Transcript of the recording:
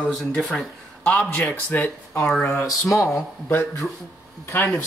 And different objects that are small but kind of